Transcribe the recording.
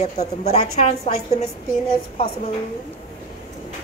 Depth of them, but I try and slice them as thin as possible.